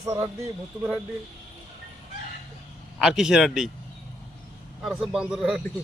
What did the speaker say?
হাড্ডি, ভুতুমের হাড্ডি। আর কিসের হাড্ডি? আর আছে বান্দরের হাড্ডি।